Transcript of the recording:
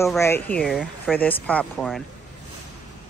Right here for this popcorn.